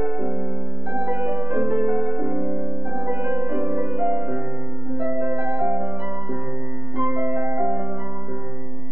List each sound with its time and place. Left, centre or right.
0.0 s music: right
7.0 s music: right